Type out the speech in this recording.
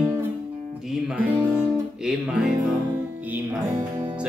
D minor, A minor, E minor. So